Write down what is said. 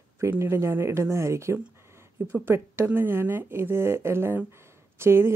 പിന്നീട് ഞാൻ ഇടുന്നതായിരിക്കും. ഇപ്പോൾ പെട്ടെന്ന് ഞാൻ ഇത് എല്ലാം ചെയ്ത്.